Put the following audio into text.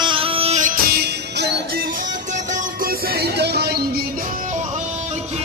An jima kaɗan ku sai ta hangi doki.